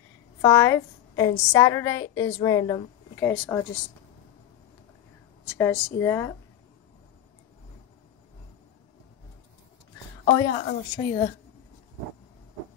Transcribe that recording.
5, and Saturday is random. Okay, so I'll just let you guys see that. Oh yeah, I'm gonna show you the.